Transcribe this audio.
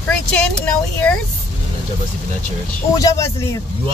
Preaching in our ears. And Jabba sleep in a church. Who Jabba sleep? You.